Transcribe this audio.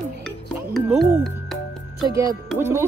Move together. Which one?